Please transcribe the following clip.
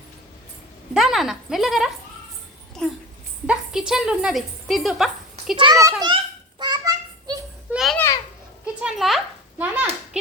దా నాన్న, మెల్లగరా దా. కిచెన్లో ఉన్నది తిద్దుపా. కిచెన్లో, కిచెన్లా నానా.